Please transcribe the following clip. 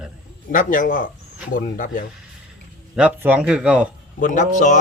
ดับหยังวะบนดับหยัง รับสองคือเก่า บนดับสอ